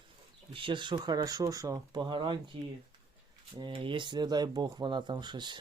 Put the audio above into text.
І ще що хорошо, що по гарантії, якщо, дай Бог, вона там щось.